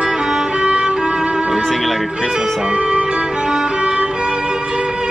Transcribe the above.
So he's singing like a Christmas song.